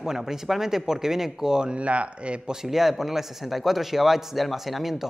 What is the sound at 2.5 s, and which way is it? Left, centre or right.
Speech, centre.